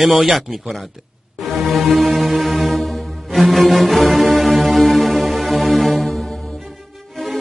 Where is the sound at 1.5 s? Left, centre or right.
Centre.